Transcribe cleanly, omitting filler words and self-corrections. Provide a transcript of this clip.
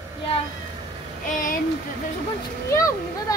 Yeah. And there's a bunch of meowing in the